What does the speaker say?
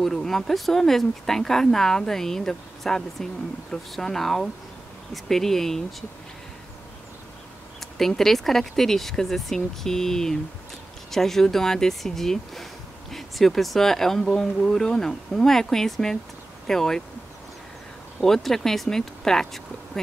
Uma pessoa mesmo que está encarnada ainda, sabe, assim, um profissional experiente. Tem três características assim que te ajudam a decidir se a pessoa é um bom guru ou não. Uma é conhecimento teórico, outro é conhecimento prático.